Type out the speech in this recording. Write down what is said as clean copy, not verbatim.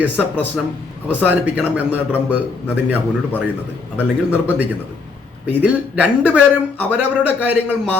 Gaza പ്രശ്നം അവസാനിപ്പിക്കണം എന്ന് ട്രംപ് നെതന്യാഹുവിനോട് പറയുന്നത്, അതല്ലെങ്കിൽ നിർബന്ധിക്കുന്നത്. അപ്പം ഇതിൽ രണ്ടുപേരും അവരവരുടെ കാര്യങ്ങൾ.